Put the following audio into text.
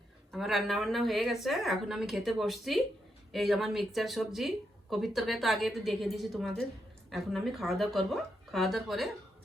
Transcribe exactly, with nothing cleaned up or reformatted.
আমার রান্না বান্না হয়ে গেছে, এখন আমি খেতে বসছি। এই আমার মিক্সচার সবজি, কপির তরকারি তো আগে তো দেখে দিয়েছি তোমাদের। এখন আমি খাওয়া দাওয়া করবো, খাওয়া দাওয়ার পরে।